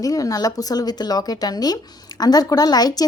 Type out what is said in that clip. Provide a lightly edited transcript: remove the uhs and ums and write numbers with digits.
నల్ల పూసలు with locket అండి. అందరు కూడా లైక్.